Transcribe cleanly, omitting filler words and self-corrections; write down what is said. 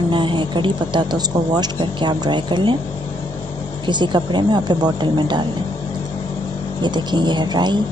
है कड़ी पत्ता, तो उसको वॉश करके आप ड्राई कर लें किसी कपड़े में और फिर बॉटल में डाल लें। ये देखें, ये है राई।